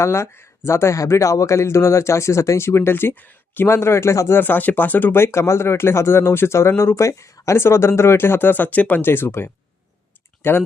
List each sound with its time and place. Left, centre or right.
0.0 s speech: left
4.4 s speech: left